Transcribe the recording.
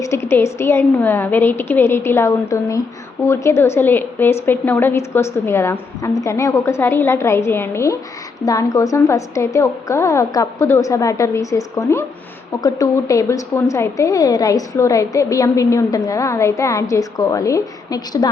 టేస్ట్కి tasty and వెరైటీకి variety లాగా ఉంటుంది. ఊరికే దోశలు వేసి పెట్టినా కూడా విసుగొస్తుంది కదా, అందుకనే ఒక్కొక్కసారి ఇలా ట్రై చేయండి. దానికోసం ఫస్ట్ అయితే ఒక్క కప్పు దోశ బ్యాటర్ తీసేసుకొని ఒక 2 టేబుల్ స్పూన్స్ అయితే రైస్ ఫ్లోర్ అయితే బియ్యం పిండి ఉంటుంది కదా, అదైతే యాడ్ చేసుకోవాలి. నెక్స్ట్.